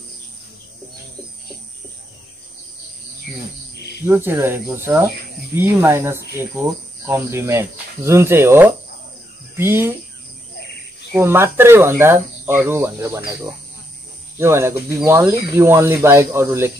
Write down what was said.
यो चाहिँ रहेको छ बी माइनस ए को कम्प्लिमेन्ट, जुन चाहिँ हो बी को मात्रै भन्दा अरू भनेर भनेको। यो भनेको be only, be only बाहेक अरूले।